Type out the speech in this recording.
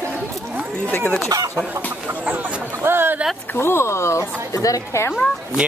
What do you think of the chickens, huh? Whoa, that's cool. Is that a camera? Yeah.